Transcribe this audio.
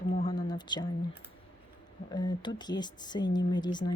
Допомога на навчанні. Тут є синіми різної.